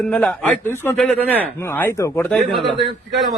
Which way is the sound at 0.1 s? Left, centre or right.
Centre.